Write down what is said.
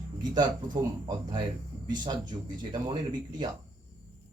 গীতার প্রথম অধ্যায়ের বিষাদ যোগ দিয়েছে। এটা মনের বিক্রিয়া।